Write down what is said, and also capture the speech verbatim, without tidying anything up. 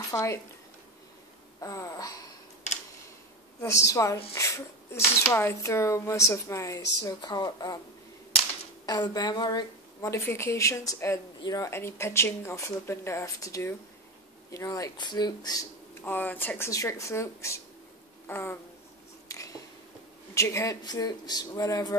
Graphite. Uh, this is why I this is why I throw most of my so-called um, Alabama rig modifications and you know any patching or flipping that I have to do, you know, like flukes or Texas rig flukes, um, jig head flukes, whatever.